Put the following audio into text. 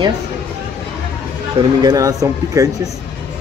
Se eu não me engano, elas são picantes.